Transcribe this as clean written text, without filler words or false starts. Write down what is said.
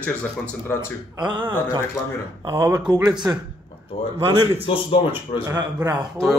Za koncentraciju. Da ne reklamiram. A ove kuglice? Pa to su domaći proizvodi. A, bravo. To je.